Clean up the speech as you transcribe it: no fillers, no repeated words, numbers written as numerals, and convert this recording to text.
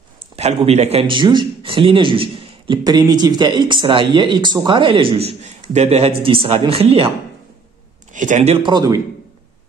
بحال قبيلة كانت جوج خلينا جوج. ال primitive تاع x راه هي x au carré على جوج. دابا هاد 10 غادي نخليها حيت عندي ال produit.